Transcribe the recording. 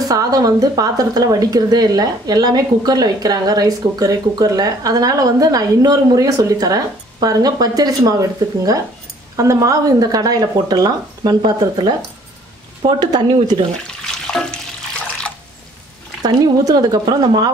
சாதம் வந்து பாத்திரத்தில் வடிக்கிறதே இல்லை, எல்லாமே குக்கரில் வைக்கிறாங்க, ரைஸ் குக்கரில். அதனால் வந்து நான் இன்னொரு முறையும் சொல்லித்தரேன் பாருங்கள். பச்சரிசி மாவு எடுத்துக்கோங்க. அந்த மாவு இந்த கடாயில் போட்டுடலாம். மண் பாத்திரத்தில் போட்டு தண்ணி ஊற்றிடுங்க. தண்ணி ஊற்றுனதுக்கப்புறம் அந்த மாவு.